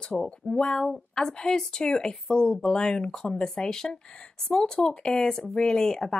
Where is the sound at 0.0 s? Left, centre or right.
Left.